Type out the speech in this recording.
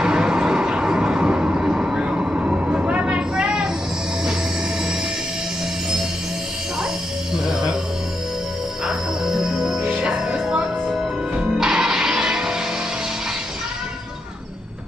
Goodbye, my friend. Goosebumps.